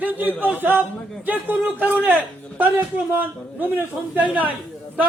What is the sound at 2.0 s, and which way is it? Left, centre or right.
A man's voice, centre.